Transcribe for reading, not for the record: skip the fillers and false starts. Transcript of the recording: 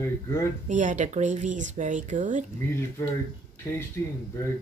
Very good. Yeah, the gravy is very good. Meat is very tasty and very.